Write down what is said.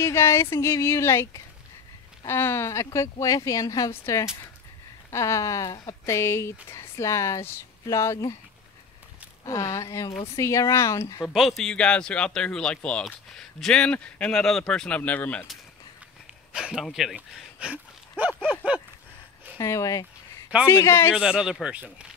You guys and give you like a quick Weffy and Hubster update slash vlog, and we'll see you around. For both of you guys who are out there who like vlogs, Jen and that other person I've never met. No, I'm kidding. Anyway, comment if you're that other person.